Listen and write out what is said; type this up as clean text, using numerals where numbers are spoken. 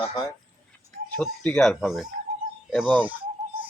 হয় সত্যিকারভাবে এবং।